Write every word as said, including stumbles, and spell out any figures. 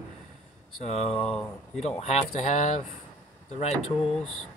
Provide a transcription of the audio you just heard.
So you don't have to have the right tools.